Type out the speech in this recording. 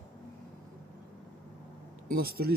На столі.